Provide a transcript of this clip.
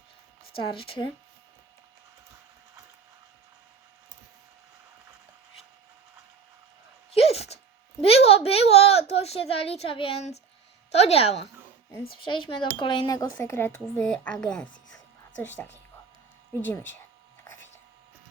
Starczy. Jest! Było, było, to się zalicza, więc to działa. Więc przejdźmy do kolejnego sekretu w agencji chyba. Coś takiego. Widzimy się. Za chwilę.